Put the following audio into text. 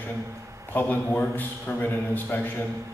Public Works permit and inspection,